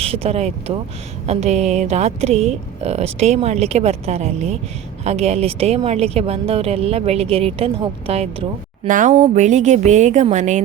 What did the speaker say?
ಥರ ಇತ್ತು. ಅಂದರೆ ರಾತ್ರಿ ಸ್ಟೇ ಮಾಡಲಿಕ್ಕೆ ಬರ್ತಾರೆ ಅಲ್ಲಿ. ಹಾಗೆ ಅಲ್ಲಿ ಸ್ಟೇ ಮಾಡಲಿಕ್ಕೆ ಬಂದವರೆಲ್ಲ ಬೆಳಿಗ್ಗೆ ರಿಟರ್ನ್ ಹೋಗ್ತಾ ಇದ್ರು. ನಾವು ಬೆಳಿಗ್ಗೆ ಬೇಗ ಮನೆಯಿಂದ.